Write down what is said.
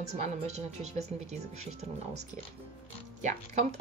Und zum anderen möchte ich natürlich wissen, wie diese Geschichte nun ausgeht. Ja, kommt